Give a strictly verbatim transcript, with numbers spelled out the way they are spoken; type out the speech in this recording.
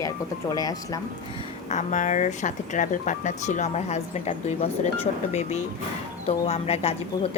Share করতে চলে আসলাম। আমার সাথে ট্রাভেল পার্টনার ছিল আমার হাজব্যান্ড আর দুই বছরের ছোট্ট বেবি। তো আমরা গাজীপুর হতে।